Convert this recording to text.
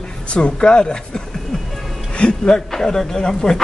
Sus caras, las caras que eran puestas.